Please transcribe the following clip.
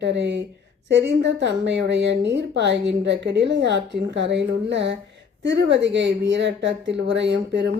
செறிந்த தன்மையுடைய நீர் பாய்கின்ற கெடிலையாற்றின் கரையிலுள்ள திருவதிகை வீரட்டத்தில் உறையும்.